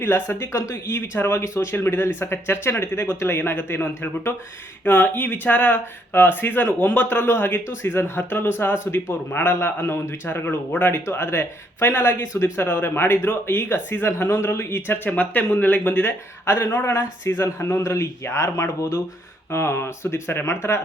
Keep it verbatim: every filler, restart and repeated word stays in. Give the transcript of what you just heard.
ಇಲ್ಲ. ಸದ್ಯಕ್ಕಂತೂ ಈ ವಿಚಾರವಾಗಿ ಸೋಷಿಯಲ್ ಮೀಡಿಯಾದಲ್ಲಿ ಸಖತ್ ಚರ್ಚೆ ನಡೀತಿದೆ. ಗೊತ್ತಿಲ್ಲ ಏನಾಗುತ್ತೆ ಏನು ಅಂತ ಹೇಳ್ಬಿಟ್ಟು. ಆ, ಈ ವಿಚಾರ ಸೀಸನ್ ಒಂಬತ್ತರಲ್ಲೂ ಆಗಿತ್ತು, ಸೀಸನ್ ಹತ್ತರಲ್ಲೂ ಸಹ ಸುದೀಪ್ ಅವರು ಮಾಡಲ್ಲ ಅನ್ನೋ ಒಂದು ವಿಚಾರಗಳು ಓಡಾಡಿತ್ತು. ಆದರೆ ಫೈನಲ್ ಆಗಿ ಸುದೀಪ್ ಸರ್ ಅವರೇ ಮಾಡಿದ್ರು. ಈಗ ಸೀಸನ್ ಹನ್ನೊಂದರಲ್ಲೂ ಈ ಚರ್ಚೆ ಮತ್ತೆ ಮುನ್ನೆಲೆಗೆ ಬಂದಿದೆ. ಆದರೆ ನೋಡೋಣ, ಸೀಸನ್ ಹನ್ನೊಂದರಲ್ಲಿ ಯಾರು ಮಾಡ್ಬೋದು? ಆ, ಸುದೀಪ್ ಸರೇ ಮಾಡ್ತಾರಾ?